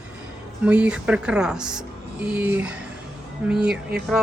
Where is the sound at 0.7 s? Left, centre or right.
Centre.